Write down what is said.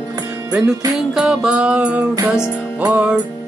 When you think about us, what